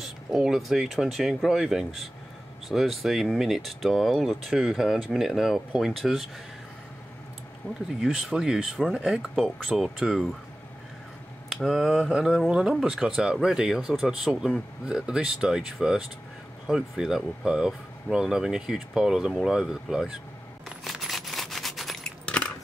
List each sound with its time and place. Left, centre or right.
0.0 s speech: centre
8.0 s speech: centre
11.5 s speech: centre
12.1 s speech: centre
20.6 s a sound: centre
22.2 s coin: centre